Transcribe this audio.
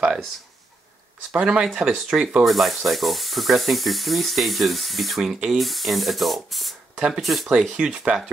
Spider mites have a straightforward life cycle, progressing through three stages between egg and adult. Temperatures play a huge factor.